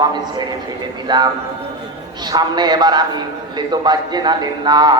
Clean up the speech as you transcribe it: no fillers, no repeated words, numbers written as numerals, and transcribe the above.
আমি ছেড়ে ফেলে দিলাম। সামনে এবার আমি লিতুবায়্যিনা লিন্নাস।